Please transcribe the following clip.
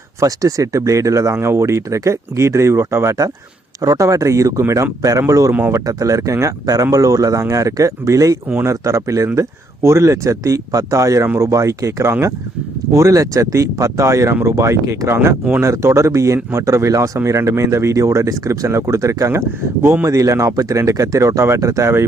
First set பிளேடில் தாங்க ஓடிட்டு இருக்கு. Key drive rotavator. Rotavator இருக்கும் இடம் பெரம்பலூர் மாவட்டத்தில் இருக்குங்க. பெரம்பலூரில் தாங்க இருக்குது. விலை ஓனர் தரப்பிலிருந்து 1,10,000 ரூபாய் கேட்குறாங்க. 1,10,000 ரூபாய் கேட்குறாங்க. ஓனர் தொடர்பு எண் மற்றும் விலாசம் இரண்டுமே இந்த வீடியோவோட டிஸ்கிரிப்ஷனில் கொடுத்துருக்காங்க. கோமதியில் 42 கத்தி ரொட்டாவேட்டர் தேவை.